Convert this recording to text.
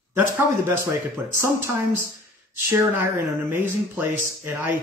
That's probably the best way I could put it. Sometimes Cher and I are in an amazing place, and I